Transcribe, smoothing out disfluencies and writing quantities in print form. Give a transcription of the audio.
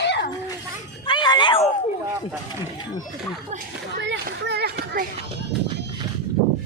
ไปเร็ว ไปเร็วไปเร็วไป